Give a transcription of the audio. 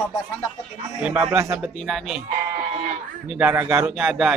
15-an dapat ini. 15 betina nih. Ini darah Garutnya ada.